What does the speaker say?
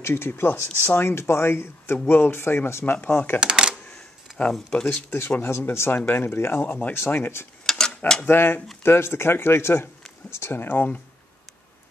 GT Plus, signed by the world famous Matt Parker. But this one hasn't been signed by anybody. I might sign it. There's the calculator. Let's turn it on.